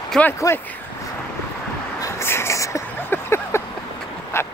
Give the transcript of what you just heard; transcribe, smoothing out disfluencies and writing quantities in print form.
Come on, quick.